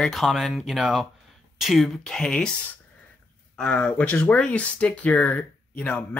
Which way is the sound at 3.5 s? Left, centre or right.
Centre.